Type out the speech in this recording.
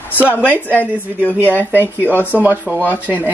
So I'm going to end this video here. Thank you all so much for watching.